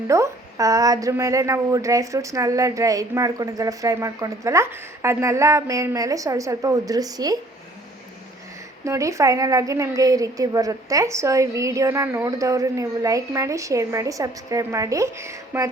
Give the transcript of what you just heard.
ಅದ್ರ ಮೇಲೆ ನಾವು ಡ್ರೈ ಫ್ರೂಟ್ಸ್ನೆಲ್ಲ ಡ್ರೈ ಇದು ಮಾಡ್ಕೊಂಡಿದ್ವಲ್ಲ, ಫ್ರೈ ಮಾಡ್ಕೊಂಡಿದ್ವಲ್ಲ, ಅದನ್ನೆಲ್ಲ ಮೇಲೆ ಸ್ವಲ್ಪ ಸ್ವಲ್ಪ ಉದುರಿಸಿ ನೋಡಿ. ಫೈನಲ್ ಆಗಿ ನಿಮಗೆ ಈ ರೀತಿ ಬರುತ್ತೆ. ಸೊ ಈ ವಿಡಿಯೋನ ನೋಡಿದವರು ನೀವು ಲೈಕ್ ಮಾಡಿ, ಶೇರ್ ಮಾಡಿ, ಸಬ್ಸ್ಕ್ರೈಬ್ ಮಾಡಿ. ಮತ್ತು.